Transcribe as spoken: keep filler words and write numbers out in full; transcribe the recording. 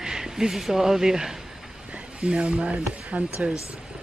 This is all the nomad hunters.